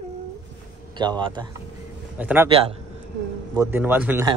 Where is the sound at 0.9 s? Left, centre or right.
Centre.